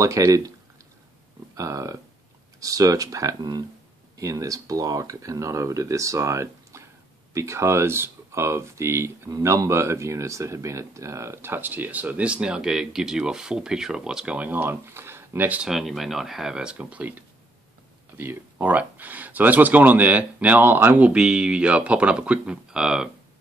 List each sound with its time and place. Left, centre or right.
0.0 s speech: right
1.5 s speech: right
15.4 s speech: right
15.7 s speech: centre
16.7 s speech: right
18.1 s speech: right
20.6 s speech: right
21.0 s speech: centre